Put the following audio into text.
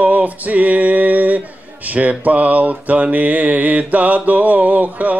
Овци, шепалта ни дадоха.